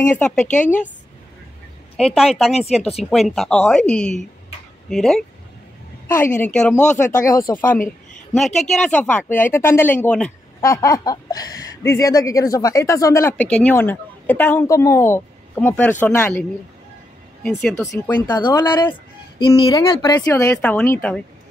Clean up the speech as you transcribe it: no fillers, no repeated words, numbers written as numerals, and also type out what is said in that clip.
Estas pequeñas, estas están en 150. Ay, miren. Ay, miren qué hermoso están esos sofás, miren. No es que quiera sofá, cuidadito, están de lengona. Diciendo que quieren sofá. Estas son de las pequeñonas. Estas son como personales, miren. En $150. Y miren el precio de esta bonita, ¿ve?